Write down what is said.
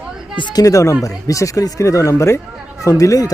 স্ক্রিনে দেওয়া নাম্বারে, বিশেষ করে স্ক্রিনে দেওয়া নাম্বারে ফোন দিলেই।